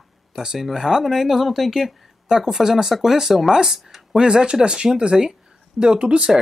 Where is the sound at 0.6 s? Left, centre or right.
Centre.